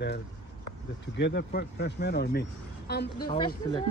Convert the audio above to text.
The together freshmen or mix? The freshmen.